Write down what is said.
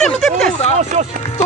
見て見て。よしよし。